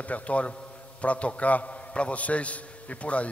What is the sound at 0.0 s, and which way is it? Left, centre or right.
A man's voice, left.